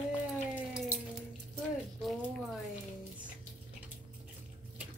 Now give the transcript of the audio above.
Yay! Good boys.